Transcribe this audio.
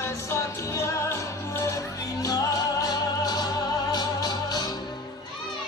Es a quien refinar.